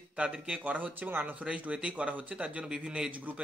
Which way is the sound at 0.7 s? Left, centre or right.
Right.